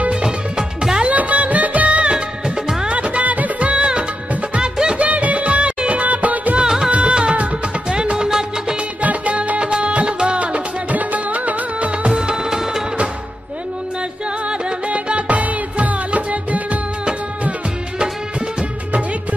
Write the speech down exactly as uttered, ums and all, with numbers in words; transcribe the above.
گل من جا، نہ ترسا، اگ جیہڑی لائی آ بجھا۔ تینوں نچدی دا کیویں وال وال سجنا، تینوں نشہ رہوے گا کئی سال سجنا۔ اک۔